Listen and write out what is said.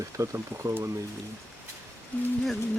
Хто там похований? Ні,